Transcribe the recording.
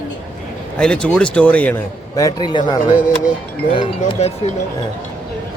അതിൽ ചൂട് സ്റ്റോർ ചെയ്യണ്, ബാറ്ററി ഇല്ലെന്ന് പറഞ്ഞത്. No battery, no.